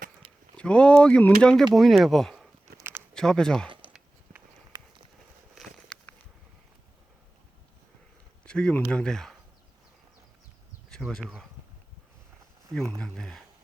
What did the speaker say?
저기 문장대 보이네요, 여보. 저 앞에 저. 저기 문장대야. 저거. 이게 문장대.